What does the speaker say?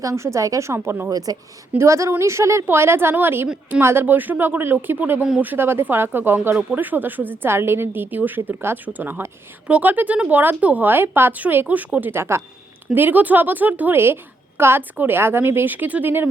অধিকাংশ জায়গায় সম্পন্ন হয়েছে। 2019 সালের 1 জানুয়ারি মালদার বৈষ্ণবনগরে লক্ষ্মীপুর এবং মুর্শিদাবাদে ফরাক্কা গঙ্গার ওপরে সোজাসুজি 4 লেনের দ্বিতীয় সেতুর কাজ সূচনা হয়। প্রকল্পের জন্য বরাদ্দ হয় 521 কোটি টাকা। দীর্ঘ 6 বছর ধরে কাজ করে আগামী বেশ কিছু দিনের।